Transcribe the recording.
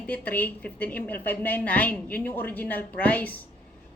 93, 15 ml, 599. Yun yung original price.